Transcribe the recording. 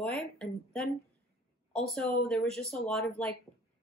And then also there was just a lot of like